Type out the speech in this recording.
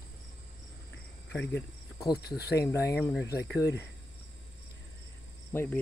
Try to get close to the same diameter as I could. Might be